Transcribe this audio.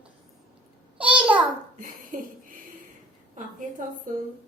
Hello. Afiyet olsun.